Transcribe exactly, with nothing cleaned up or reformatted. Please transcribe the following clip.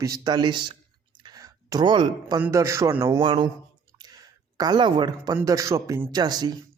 પિસ્તાલીસ, ધ્રોલ પંદરસો નવ્વાણું, કાલાવડ પંદરસો પંચ્યાસી.